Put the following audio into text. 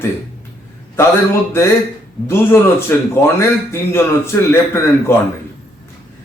তাদের মধ্যে দুজন হচ্ছেন কর্নেল, তিনজন হচ্ছেন লেফটেন্যান্ট কর্নেল।